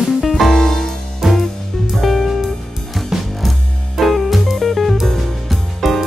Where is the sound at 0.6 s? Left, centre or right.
Centre.